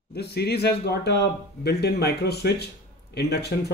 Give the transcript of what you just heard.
This series has got a built-in microswitch, induction